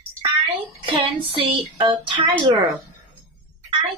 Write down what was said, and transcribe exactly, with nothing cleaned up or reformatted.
I can see a tiger. I.